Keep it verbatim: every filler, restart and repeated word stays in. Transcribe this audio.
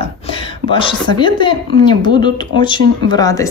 Ваши советы мне будут очень в радость.